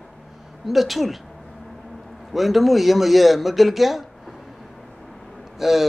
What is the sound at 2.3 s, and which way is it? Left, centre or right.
Speech, centre.